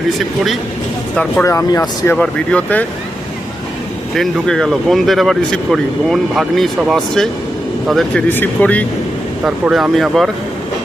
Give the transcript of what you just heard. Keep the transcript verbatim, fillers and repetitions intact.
Receive করি, তারপরে আমি আসছি আবার ভিডিওতে। ট্রেন ঢুকে গেল। বোনদের আবার রিসিভ করি, বোন ভাগ্নি সব আসছে, তাদেরকে রিসিভ করি, তারপরে আমি আবার।